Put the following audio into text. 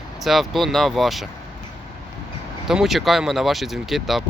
Це авто на ваше. Тому чекаємо на ваші дзвінки та.